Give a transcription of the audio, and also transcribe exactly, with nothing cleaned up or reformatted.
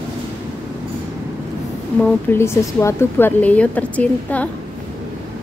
Mau beli sesuatu buat Leo tercinta.